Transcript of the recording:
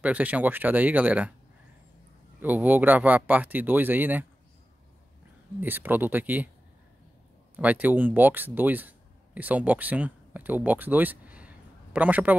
Espero que vocês tenham gostado aí, galera. Eu vou gravar a parte 2 aí, né? Desse produto aqui. Vai ter o unbox 2. Esse é o unbox 1. Vai ter o box 2. Pra mostrar pra